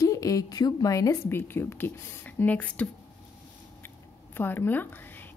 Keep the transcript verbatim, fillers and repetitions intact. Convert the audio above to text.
A cube minus B క్యూబ్కి. Next formula.